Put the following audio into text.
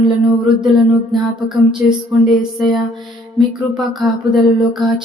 వృద్ధులను జ్ఞాపకం చేసుకోండి యేసయ్య. మీ కృప కాపుదలలో కాచి.